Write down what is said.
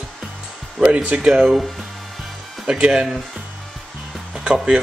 Ready to go. Again, a copy of